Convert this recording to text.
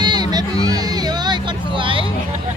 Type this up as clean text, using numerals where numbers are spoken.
แม่พี่โอ้ยคนสวย